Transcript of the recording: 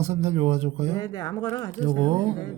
썸네일 요거 가져올까요? 네, 아무거나 가져오세요. 요거. 네.